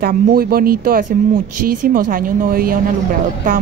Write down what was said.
Está muy bonito, hace muchísimos años no veía un alumbrado tan